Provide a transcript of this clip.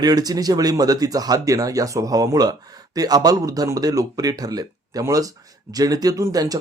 अडचणीच्या वेळी मदतीचा हात देणं या स्वभावामुळे ते आबालवृद्धांमध्ये लोकप्रिय ठरलेत. त्यामुळेच जनतेतून त्यांच्या.